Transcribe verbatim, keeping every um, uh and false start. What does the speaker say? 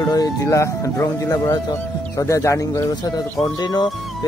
जिल्ला द्रङ जिल्लाबाट सदिया जर्नी गरेको छ। त कन्टिन्यू।